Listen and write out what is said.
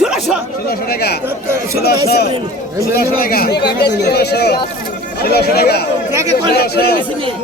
1600 টাকা, 1600, 1600 টাকা, 1600, 1600 টাকা, 1600।